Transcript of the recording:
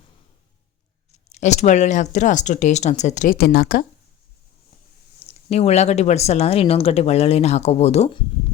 ಎಷ್ಟು ಬೆಳ್ಳುಳ್ಳಿ ಹಾಕ್ತೀರೋ ಅಷ್ಟು ಟೇಸ್ಟ್ ಅನ್ಸೈತೆ ರೀ ತಿನ್ನಾಕ. ನೀವು ಉಳ್ಳಾಗಡ್ಡಿ ಬಳಸಲ್ಲ ಅಂದ್ರೆ ಇನ್ನೊಂದು ಗಡ್ಡೆ ಬೆಳ್ಳುಳ್ಳಿನ ಹಾಕೋಬೋದು.